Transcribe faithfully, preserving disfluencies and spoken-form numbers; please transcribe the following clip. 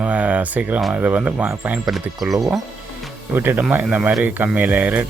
சீக்கிரம் இதை வந்து பயன்படுத்தி கொள்ளுவோம். விட்டுட்டோமா இந்த மாதிரி கம்மியில் ரேட்.